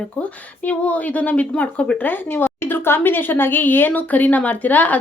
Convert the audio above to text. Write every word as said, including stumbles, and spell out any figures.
ನೀವು ಇದನ್ನು ಇದು ಮಾಡ್ಕೊಬಿಟ್ರೆ ನೀವು ಇದ್ರ ಕಾಂಬಿನೇಷನ್ ಆಗಿ ಏನು ಕರಿನ ಮಾಡ್ತೀರಾ.